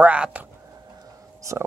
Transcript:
Crap. So.